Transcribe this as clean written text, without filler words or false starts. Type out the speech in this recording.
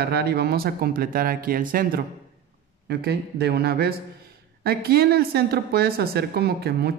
Agarrar y vamos a completar aquí el centro, ¿ok? De una vez. Aquí en el centro puedes hacer como que